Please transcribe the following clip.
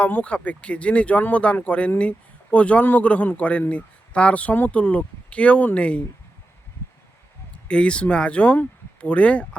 অমুখাপেক্ষী, যিনি জন্মদান করেননি ও জন্মগ্রহণ করেননি, তার সমতুল্য কেউ নেই। এই ইসমে আজম পড়ে।